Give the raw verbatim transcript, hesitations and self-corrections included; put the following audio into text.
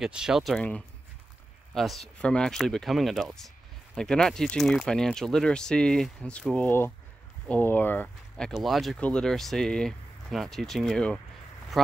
It's sheltering us from actually becoming adults. Like, they're not teaching you financial literacy in school or ecological literacy. They're not teaching you